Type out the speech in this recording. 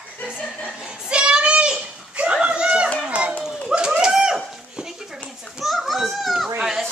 Sammy! Come on up! Woohoo! Thank you for being so patient. That was great. All right, let's.